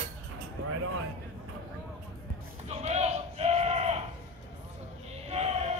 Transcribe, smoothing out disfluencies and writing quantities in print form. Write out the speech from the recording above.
Right on it.